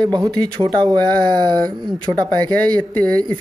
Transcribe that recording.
बहुत ही छोटा वो है, छोटा पैक है ये।